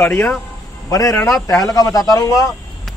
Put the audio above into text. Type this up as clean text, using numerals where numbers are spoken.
गाड़ियां बने रहना, तहलका बताता रहूंगा।